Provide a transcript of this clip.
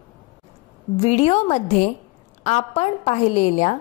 व्हिडिओमध्ये आपण पाहिलेल्या.